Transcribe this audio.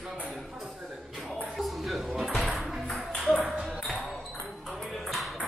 그러면 연타로 쳐야 되거든요. 성질이 좋아.